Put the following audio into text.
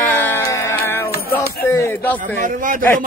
Dove? Dove?